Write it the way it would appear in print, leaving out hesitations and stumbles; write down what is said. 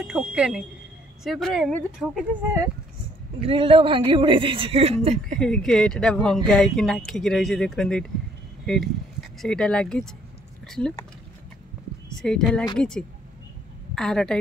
ଠୋକେନି, ସେ ପୁରା ଏମିତି ଠୋକିଛି, ସେ ଗ୍ରିଲଟାକୁ ଭାଙ୍ଗି ଉଡ଼େଇ ଦେଇଛି। ଗେଟ୍ଟା ଭଙ୍ଗା ହେଇକି ନାଖିକି ରହିଛି। ଦେଖନ୍ତୁ ଏଇଠି, ଏଇଠି ସେଇଟା ଲାଗିଛି, ଉଠିଲୁ, ସେଇଟା ଲାଗିଛି ଆରଟା।